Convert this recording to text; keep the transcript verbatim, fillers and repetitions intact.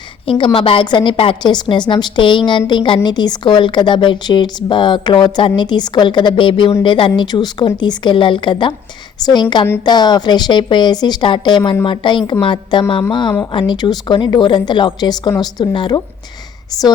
ఇంకా మా బ్యాగ్స్ అన్నీ ప్యాక్ చేసుకునేసినాం. స్టేయింగ్ అంటే ఇంకా అన్నీ తీసుకోవాలి కదా, బెడ్షీట్స్, క్లాత్స్ అన్నీ తీసుకోవాలి కదా, బేబీ ఉండేది అన్నీ చూసుకొని తీసుకెళ్ళాలి కదా. సో ఇంకా అంతా ఫ్రెష్ అయిపోయేసి స్టార్ట్ అయ్యామన్నమాట. ఇంకా మా అత్త మామ అన్నీ చూసుకొని డోర్ అంతా లాక్ చేసుకొని వస్తున్నారు. సో.